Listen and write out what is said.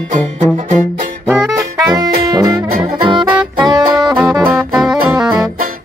(no speech)